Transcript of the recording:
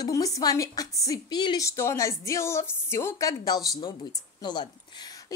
Мы с вами отцепились, что она сделала все, как должно быть. Ну ладно.